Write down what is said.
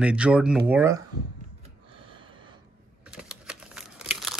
A Jordan Nwora.